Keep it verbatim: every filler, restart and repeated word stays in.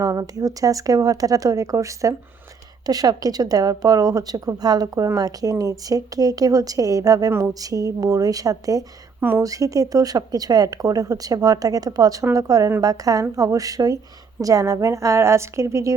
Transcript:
ননদি হচ্ছে আজকে ভর্তাটা তৈরি করছে। তো সব কিছু দেওয়ার পর ও হচ্ছে খুব ভালো করে মাখিয়ে নিচ্ছে। কে কে হচ্ছে এইভাবে মুচি বড়ইর সাথে মুচি তেঁতুল সব কিছু অ্যাড করে হচ্ছে ভর্তা খেতে পছন্দ করেন বা খান অবশ্যই জানাবেন। আর আজকের ভিডিও।